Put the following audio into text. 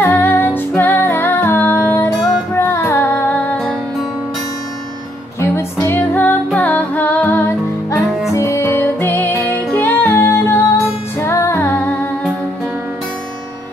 Ran out of rhyme, you would still have my heart until the end of time.